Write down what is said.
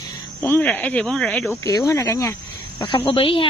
Quấn rễ thì quấn rễ đủ kiểu hết nè cả nhà. Và không có bí ha.